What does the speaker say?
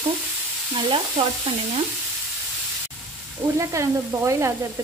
நல்லா சாட் பண்ணுங்கள். உருளைக்கிழங்கு பாயில் ஆகிறதுக்கு.